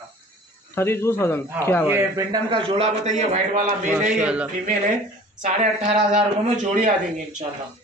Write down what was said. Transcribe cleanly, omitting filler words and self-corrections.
32,000। क्या बात। ये बेंडम का जोड़ा बताइए, व्हाइट वाला मेल है, ये फीमेल है, 18,500 रुपये में जोड़ी आ जाएंगे इंशाल्लाह।